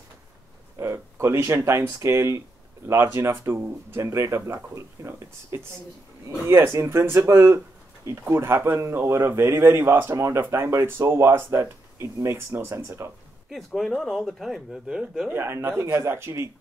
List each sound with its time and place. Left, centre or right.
0.7 s speech: right
6.7 s speech: right
13.5 s speech: centre
15.3 s speech: right